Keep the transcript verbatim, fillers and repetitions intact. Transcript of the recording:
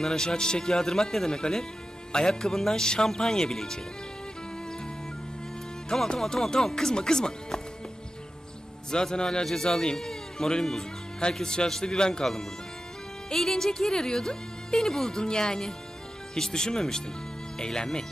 Aşağı çiçek yağdırmak ne demek Alev? Ayakkabından şampanya bile içerim. Tamam tamam tamam tamam kızma kızma. Zaten hala cezalıyım. Moralim bozuk. Herkes çarşıda, bir ben kaldım burada. Eğlenecek yer arıyordun. Beni buldun yani. Hiç düşünmemiştim. Eğlenmek.